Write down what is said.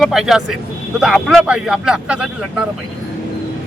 पाहिजे असेल तर आपलं पाहिजे, आपल्या हक्कासाठी लढणारं पाहिजे.